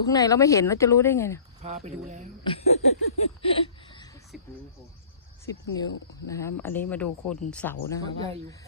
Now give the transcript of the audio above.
ข้างในเราไม่เห็นเราจะรู้ได้ไงเนี่ย พาไปดูแล้ว 10 นิ้วพอ 10 นิ้วนะคะอันนี้มาดูคนเสานะคะว่า ใหญ่อยู่